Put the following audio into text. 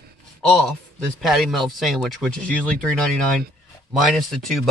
Off this Patty Melt sandwich, which is usually $3.99 minus the $2.